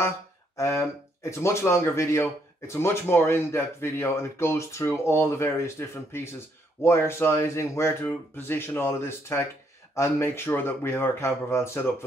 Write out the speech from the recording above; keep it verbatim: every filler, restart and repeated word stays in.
That. Um, it's a much longer video, it's a much more in-depth video, and it goes through all the various different pieces, wire sizing, where to position all of this tech, and make sure that we have our camper van set up for